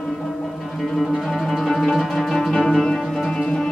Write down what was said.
(no speech)